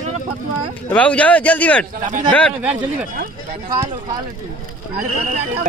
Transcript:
बाबू जाओ जल्दी बैठ बैठ। जल्दी बैठ। खा लो, खा लो तू।